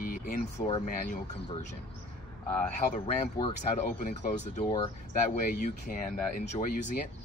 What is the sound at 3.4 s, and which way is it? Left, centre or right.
Speech, left.